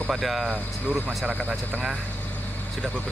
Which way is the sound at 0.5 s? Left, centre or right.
Centre.